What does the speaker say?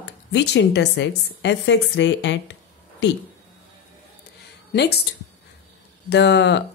Which intersects Fx ray at T. Next, the